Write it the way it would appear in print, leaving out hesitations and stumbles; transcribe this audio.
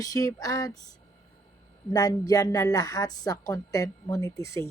Ads. Nandyan na lahat sa content monetization.